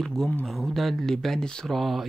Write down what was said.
جم هدى لبني إسرائيل.